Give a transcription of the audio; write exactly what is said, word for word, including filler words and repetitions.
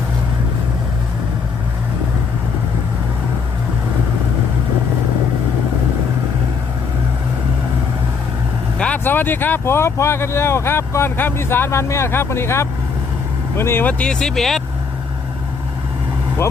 ครับสวัสดีครับผมพอกันแล้วครับก่อนคำอีสานบ้านแม่ครับวันนี้ครับ วันนี้วันที่สิบเอ็ด